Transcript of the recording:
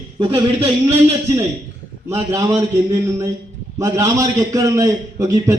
ఒక విడత ఇండ్లన్నీ వచ్చినాయి. మా గ్రామానికి ఎన్ని ఉన్నాయి, మా గ్రామానికి ఎక్కడున్నాయి? ఒక ఈ పెద్ద